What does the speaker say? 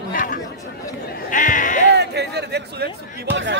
দেখছো দেখছো কি বল।